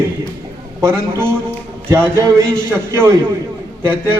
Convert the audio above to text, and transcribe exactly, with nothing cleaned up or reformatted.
परंतु ज्या ज्यावेळी शक्य होईल त्या त्या.